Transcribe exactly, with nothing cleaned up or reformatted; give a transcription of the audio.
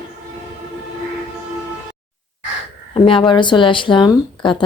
আমি আবারও চলে আসলাম কাঁথা।